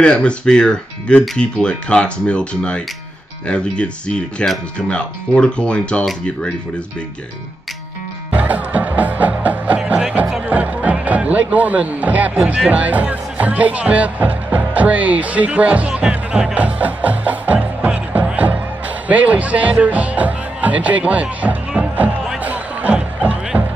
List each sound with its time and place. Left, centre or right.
0.0 s speech: left
8.3 s music: right
12.4 s speech: right
16.5 s speech: right
18.3 s music: right
19.0 s speech: right
22.4 s music: right
22.9 s music: right